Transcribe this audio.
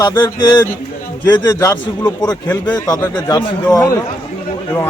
তাদেরকে যে যে জার্সিগুলো পরে খেলবে তাদেরকে জার্সি দেওয়া হলো এবং।